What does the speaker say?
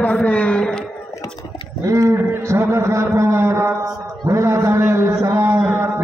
مير شوڪت خان پنهور گهوڙا ڌاڙيل سوار.